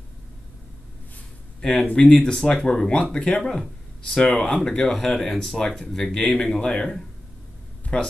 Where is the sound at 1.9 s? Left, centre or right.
Centre.